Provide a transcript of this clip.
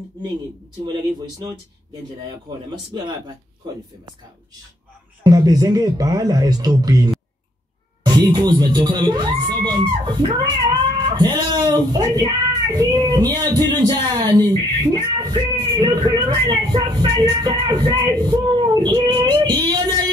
Ningi thumela ke voice note ngendlela yakhona. Masibuya ngapha khona Famous Couch. Ngabeze ngebhala esitobhini. Inkosi madokhala beqhaza sawubona. Hello. Unjani? Ngiyaphila, unjani? Ngiyaphila, ukhuluma ne-top fan Facebook. Iyona.